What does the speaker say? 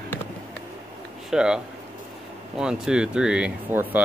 So, 1, 2, 3, 4, 5.